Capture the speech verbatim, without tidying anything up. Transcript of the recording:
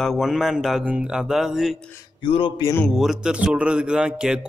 One man டாகுங்க, அதாவது European ஒருத்தர் சொல்கிறதுக்கு தான் கேட்கும்.